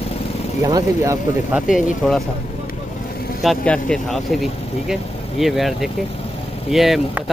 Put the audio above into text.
यहाँ से भी आपको दिखाते हैं जी थोड़ा सा कद के हिसाब से भी, ठीक है। ये वैड़ देखें, ये।